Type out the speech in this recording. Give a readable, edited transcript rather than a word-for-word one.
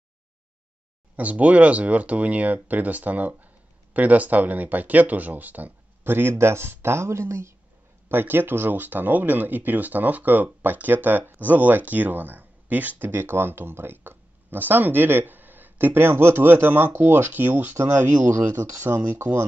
Сбой развертывания, предоставленный пакет уже установлен. Предоставленный? Пакет уже установлен и переустановка пакета заблокирована, пишет тебе Quantum Break. На самом деле, ты прям вот в этом окошке установил уже этот самый.